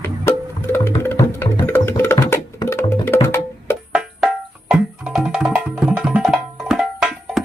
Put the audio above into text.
(no speech)